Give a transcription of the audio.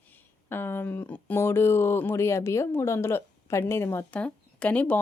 350 300 పడినది మొత్తం. కానీ.